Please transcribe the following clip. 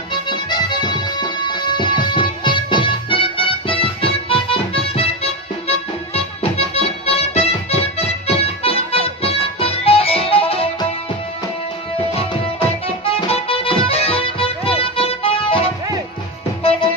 (no speech)